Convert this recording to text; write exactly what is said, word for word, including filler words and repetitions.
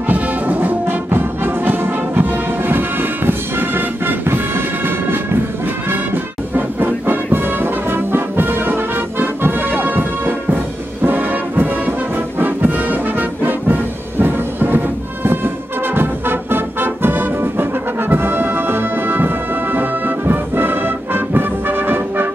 (no speech)